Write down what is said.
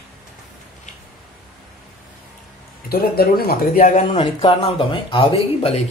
එතකොට දරුවනේ මතක තියාගන්න ඕන අනිත් කාරණාව තමයි ආවේගී බලය.